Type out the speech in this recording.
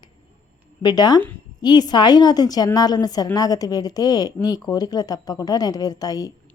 బిడ్డ, ఈ సాయినాథుని చరణాలను శరణాగతి వేడితే నీ కోరికలు తప్పకుండా నెరవేరుతాయి.